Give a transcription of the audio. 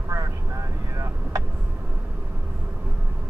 Approach 98 Alpha.